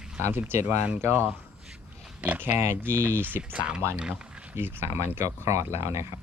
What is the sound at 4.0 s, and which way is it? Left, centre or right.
Speech, centre.